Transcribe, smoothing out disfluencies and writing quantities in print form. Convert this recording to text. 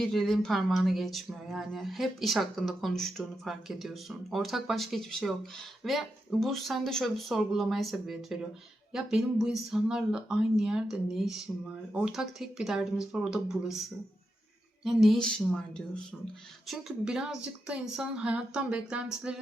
Bir elin parmağını geçmiyor. Yani hep iş hakkında konuştuğunu fark ediyorsun. Ortak başka hiçbir şey yok. Ve bu sende şöyle bir sorgulamaya sebebiyet veriyor. Ya benim bu insanlarla aynı yerde ne işim var? Ortak tek bir derdimiz var, o da burası. Ya ne işim var diyorsun. Çünkü birazcık da insanın hayattan beklentileri